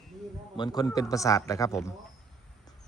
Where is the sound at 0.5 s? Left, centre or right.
Centre.